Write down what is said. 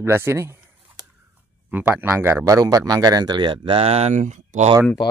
Sebelah sini 4 manggar, baru 4 manggar yang terlihat. Dan pohon-pohon.